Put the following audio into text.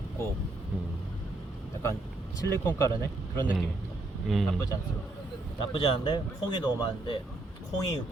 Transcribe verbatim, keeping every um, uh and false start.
고 음. 약간 칠리 콩 까르네 그런 음. 느낌입니다. 음. 나쁘지 않습니다. 나쁘지 않은데 콩이 너무 많은데 콩이.